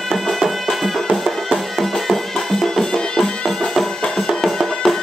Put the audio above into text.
(no speech)